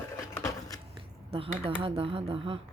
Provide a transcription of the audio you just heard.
Daha, daha, daha, daha.